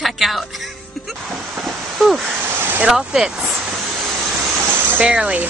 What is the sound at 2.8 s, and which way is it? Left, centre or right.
Speech, centre.